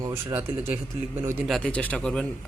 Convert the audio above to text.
অবশ্যই রাতে যেহেতু লিখবেন ওই দিন রাতেই চেষ্টা করবেন।